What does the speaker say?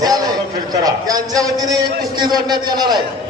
फिरतरा. यांच्या वतीने एक कुस्ती जोडण्यात येणार आहे.